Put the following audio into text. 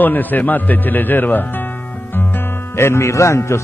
Con ese mate, chile hierba. En mi rancho.